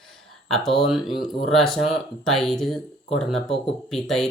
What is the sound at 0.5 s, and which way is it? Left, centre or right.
Speech, centre.